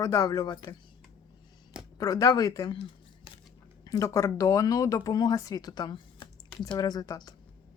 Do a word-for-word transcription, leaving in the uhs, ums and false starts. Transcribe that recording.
Продавлювати. Продавити. До кордону, допомога світу там. Це результат.